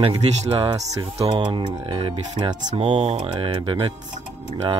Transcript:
נקדיש לה סרטון בפני עצמו, באמת.